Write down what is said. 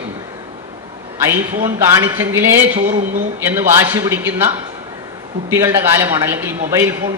IPhone കാണിച്ചെങ്കിലേ ചോറുണ്ണൂ എന്ന് വാശി പിടിക്കുന്ന കുട്ടികളുടെ കാലമാണ്, അല്ലെങ്കിൽ മൊബൈൽ ഫോൺ.